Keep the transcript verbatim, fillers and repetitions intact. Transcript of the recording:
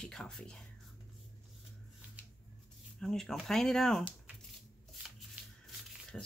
Coffee. I'm just gonna paint it on.